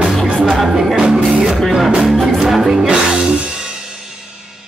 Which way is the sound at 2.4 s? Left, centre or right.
Centre.